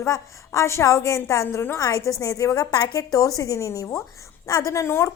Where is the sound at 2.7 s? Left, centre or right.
Left.